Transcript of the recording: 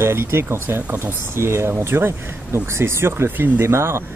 Réalité quand on s'y est aventuré. Donc c'est sûr que le film démarre.